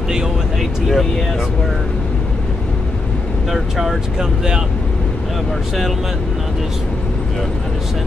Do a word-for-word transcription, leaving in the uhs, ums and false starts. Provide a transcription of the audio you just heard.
Deal with A T B S Yep, yep. where their charge comes out of our settlement, and I just Yeah. I just send.